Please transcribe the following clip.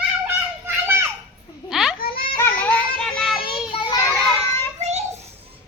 आ?